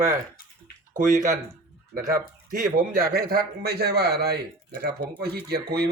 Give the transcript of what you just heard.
มา คุยกันนะครับ ที่ผมอยากให้ทักไม่ใช่ว่าอะไรนะครับ ผมก็ขี้เกียจคุย